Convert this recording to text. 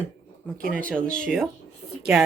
Makine çalışıyor. Gel.